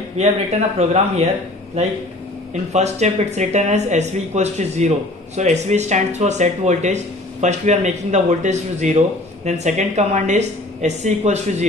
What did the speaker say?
We have written a program here, like in first step it's written as SV equals to 0. So SV stands for set voltage. First we are making the voltage to 0. Then second command is SC equals to 0.